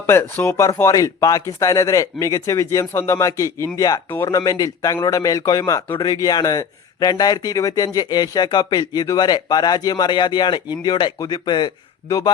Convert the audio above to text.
Super ഫോറിൽ പാകിസ്ഥാനെതിരെ മികച്ച വിജയം സ്വന്തമാക്കി ഇന്ത്യ ടൂർണമെന്റിൽ തങ്ങളുടെ മേൽക്കോയ്മ തുടരുകയാണ്. 2025 ഏഷ്യ കപ്പിൽ ഇതുവരെ പരാജയമറിയാതെയാണ് ഇന്ത്യയുടെ കുതിപ്പ്. ദുബായ്.